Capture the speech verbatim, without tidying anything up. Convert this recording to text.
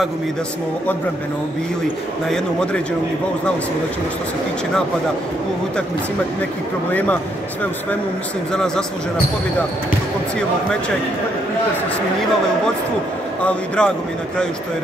Drago mi je da smo odbrambeno bili na jednom određenom nivou, znali smo da ćemo što se tiče napada u ovoj utakmici imati nekih problema, sve u svemu, mislim za nas zaslužena pobjeda tokom cijelog meča, ekipe se smjenjivale u vodstvu, ali drago mi je na kraju što je